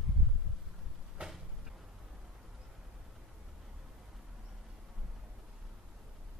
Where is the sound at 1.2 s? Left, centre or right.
Right.